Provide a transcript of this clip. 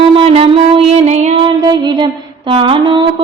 மனமோ எனையாண்ட இடம் தானோ.